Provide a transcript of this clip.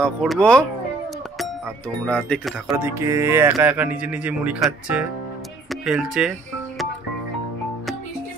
করবো, আর তোমরা দেখতে থাকো। ওদিকে একা একা নিজে নিজে মুড়ি খাচ্ছে, ফেলছে।